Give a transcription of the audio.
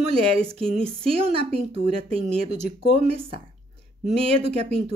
Mulheres que iniciam na pintura têm medo de começar. Medo que a pintura